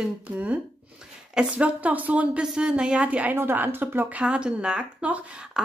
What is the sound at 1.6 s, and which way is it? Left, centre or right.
Speech, right.